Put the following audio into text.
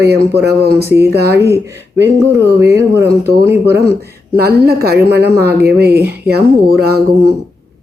புறவம், சீகாழி, வெங்குரு, வேணுபுரம், தோணிபுரம், நல்ல கழுமலம் ஆகியவை எம் ஊராகும்.